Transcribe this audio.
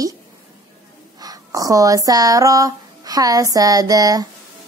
Khosara, hasada.